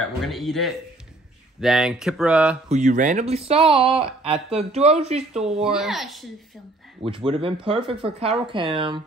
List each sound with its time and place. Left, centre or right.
0.2 s speech: centre
2.7 s speech: right
5.6 s speech: centre
7.0 s speech: centre